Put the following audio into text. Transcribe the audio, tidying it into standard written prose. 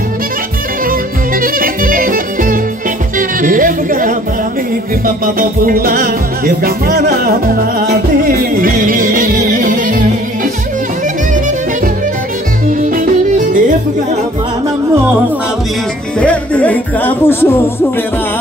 Έβγα μικρή Παπαδοπούλα, έβγα μάνα μου να δεις. Έβγα μάνα μου να δεις, παίρνει κάπου σου.